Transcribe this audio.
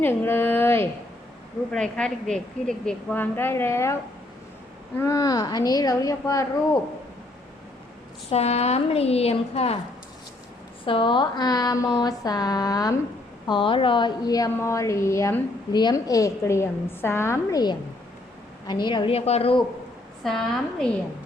หนึ่งเลย รูปอะไรคะเด็กๆ ที่เด็กๆวางได้แล้ว อันนี้เราเรียกว่ารูป สามเหลี่ยมค่ะ สออามอสามหอรอเอียมอเหลี่ยม เหลี่ยมเอกเหลี่ยม สามเหลี่ยม อันนี้เราเรียกว่ารูปสามเหลี่ยม